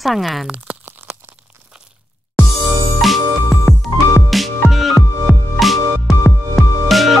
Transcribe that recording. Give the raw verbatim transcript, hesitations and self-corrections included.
Pasangan.